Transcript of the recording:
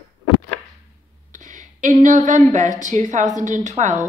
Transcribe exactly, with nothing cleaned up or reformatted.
In November two thousand twelve,